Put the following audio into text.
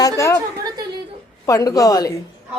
పండుకోవాలి.